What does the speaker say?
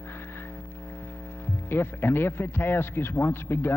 If a task is once begun,